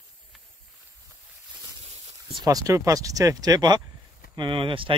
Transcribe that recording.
First చేప మేము strike.